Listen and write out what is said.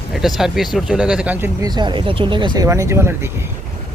এটা service road চলে গেছে কাঞ্চন ব্রিজ, আর এটা চলে গেছে বাণিজ্য মেলার দিকে।